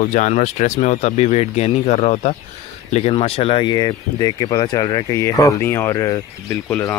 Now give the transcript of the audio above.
जानवर स्ट्रेस में हो तब भी वेट गेन नहीं कर रहा होता, लेकिन माशाल्लाह ये देख के पता चल रहा है कि ये हेल्दी हैं और बिल्कुल आराम।